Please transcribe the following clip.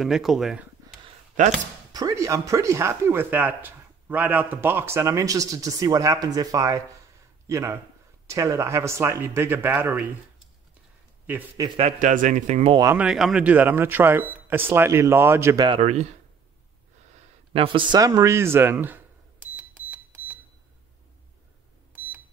The nickel there. I'm pretty happy with that right out the box, and I'm interested to see what happens if I tell it I have a slightly bigger battery, if that does anything more. I'm gonna do that. I'm gonna try a slightly larger battery. Now, for some reason,